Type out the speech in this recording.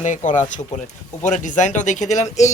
করা আছে উপরে, উপরে ডিজাইনটাও দেখিয়ে দিলাম। এই।